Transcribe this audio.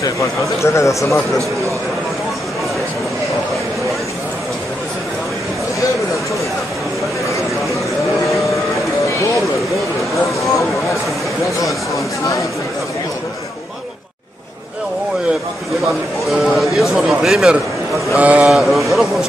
Čekaj da se maknem. Dobro. Evo, ovo je jedan izvorni primjer vrhunski.